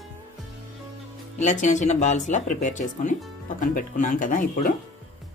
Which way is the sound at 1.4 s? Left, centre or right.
Left.